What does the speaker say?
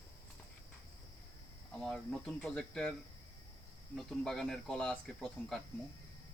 আমার নতুন প্রজেক্টের নতুন বাগানের কলা আজকে প্রথম কাটমু।